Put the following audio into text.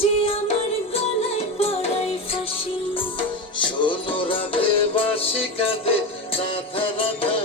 আমার গলায় পরাই ফাঁসি। শোনো রাধে বাসি কাঁদে রাধা রাধা।